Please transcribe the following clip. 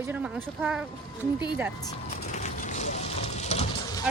ওই জন্য মাংস খাওয়া নিতেই যাচ্ছি। আর